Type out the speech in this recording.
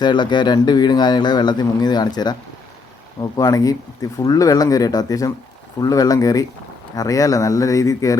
സൈഡിലൊക്കെ രണ്ട് വീടും കാര്യങ്ങളൊക്കെ വെള്ളത്തിൽ മുങ്ങിയത് കാണിച്ചു തരാം. നോക്കുവാണെങ്കിൽ ഫുള്ള് വെള്ളം കയറി കേട്ടോ. അത്യാവശ്യം ഫുള്ള് വെള്ളം കയറി, അറിയാമല്ലോ നല്ല രീതിയിൽ കയറി.